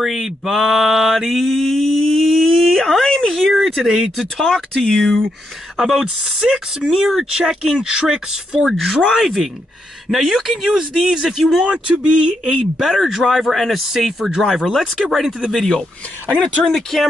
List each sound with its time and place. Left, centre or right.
0.0 s mantra: centre
3.0 s a sound: centre
3.3 s speech: centre
4.7 s speech: centre
5.9 s speech: centre
7.8 s speech: right
8.7 s speech: centre
11.6 s speech: right
12.7 s speech: centre
13.8 s speech: centre
16.3 s speech: centre